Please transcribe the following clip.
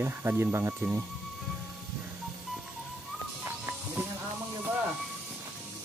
Ya, rajin banget sini. Dengan amang ya, Bah.